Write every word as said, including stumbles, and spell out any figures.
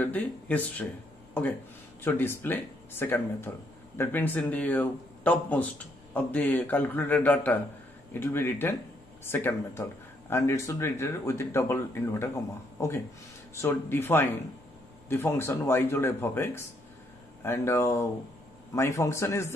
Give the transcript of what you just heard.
The history. Okay, so display second method. That means in the uh, topmost of the calculated data it will be written second method, and it should be written with the double inverted comma. Okay, so define the function y equal to f of x, and uh, my function is.